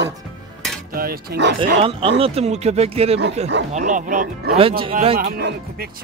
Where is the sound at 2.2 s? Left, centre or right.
Right.